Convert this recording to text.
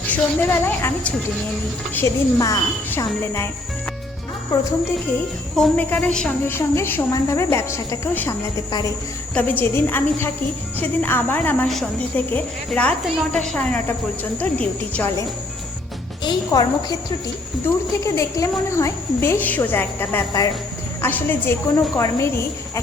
সন্ধেবেলায় আমি ছুটি নিয়ে নিই, সেদিন মা সামলে নেয়। প্রথম থেকেই হোম মেকারের সঙ্গে সঙ্গে সমানভাবে ব্যবসাটাকেও সামলাতে পারে। তবে যেদিন আমি থাকি সেদিন আবার আমার সন্ধে থেকে রাত 9টা 9:30 পর্যন্ত ডিউটি চলে। এই কর্মক্ষেত্রটি দূর থেকে দেখলে মনে হয় বেশ সোজা একটা ব্যাপার। আসলে যে কোনো কর্মেরই।